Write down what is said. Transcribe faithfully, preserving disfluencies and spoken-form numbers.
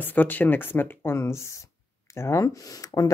Es wird hier nichts mit uns. Ja, und